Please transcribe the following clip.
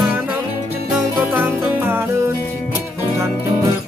นำฉันเดินก็ตามธรรมาเดินชีวิตของฉันจะเพลิด